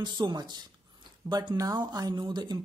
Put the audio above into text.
So much, but now I know the